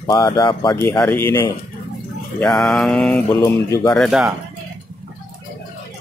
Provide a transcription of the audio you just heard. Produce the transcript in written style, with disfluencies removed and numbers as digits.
Pada pagi hari ini yang belum juga reda.